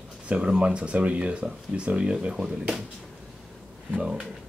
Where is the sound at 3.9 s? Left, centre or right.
Centre.